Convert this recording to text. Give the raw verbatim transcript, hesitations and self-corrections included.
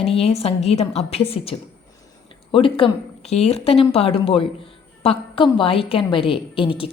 തനിയെ സംഗീതം അഭ്യസിച്ചു. ഒടുക്കം കീർത്തനം പാടുമ്പോൾ പക്കം വായിക്കാൻ വരെ എനിക്ക്.